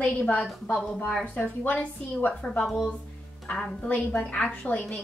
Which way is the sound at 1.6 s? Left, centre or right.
Left.